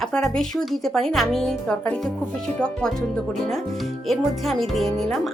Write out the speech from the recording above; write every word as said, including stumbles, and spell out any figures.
আপনারা বেশিও দিতে পারেন, আমি তরকারিতে খুব বেশি টক পছন্দ করি না। এর মধ্যে আমি দিয়ে নিলাম।